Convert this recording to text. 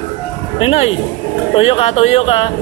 Noynoy, tuyo ka, tuyo ka.